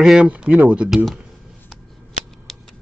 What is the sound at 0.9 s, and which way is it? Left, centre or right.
Speech, centre.